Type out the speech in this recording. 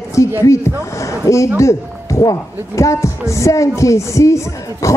8 et 2, 3, 4, 5 et 6.